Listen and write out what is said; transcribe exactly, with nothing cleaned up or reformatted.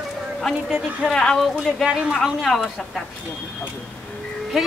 अनि त्यतिखेर अब उसले गाडीमा आउने आवश्यकता थिएन। फेरि।